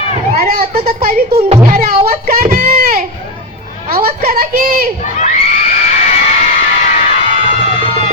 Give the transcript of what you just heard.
अरे आता तर पाहिजे तुमची. अरे आवाज का नाही? आवाज करा की.